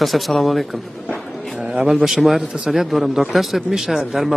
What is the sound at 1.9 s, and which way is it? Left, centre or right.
Speech, centre.